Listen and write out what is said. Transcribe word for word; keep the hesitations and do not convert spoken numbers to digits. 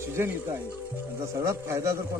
Season इथं आहे. त्यांचा सर्वात फायदा जर कोण.